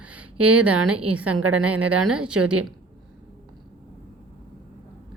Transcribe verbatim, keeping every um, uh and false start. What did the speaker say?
ഏതാണ് ഈ സംഘടന എന്നതാണ് ചോദ്യം.